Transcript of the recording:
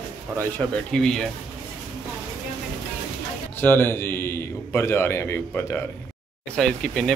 और आयशा बैठी हुई है। चलें जी, ऊपर जा रहे हैं, अभी ऊपर जा रहे हैं। इस साइज़ की पिनें।